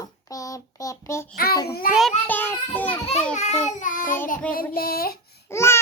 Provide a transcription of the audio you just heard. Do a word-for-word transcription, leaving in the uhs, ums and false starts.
P P P P P P P P P.